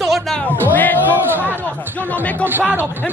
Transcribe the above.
Me comparo, yo no me comparo.